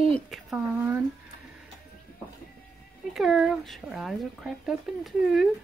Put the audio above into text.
Fawn. Hey girl, her eyes are cracked open too.